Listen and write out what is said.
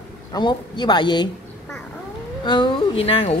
Ông Út với bà gì? Bà Út. Ừ, Dì Na ngủ.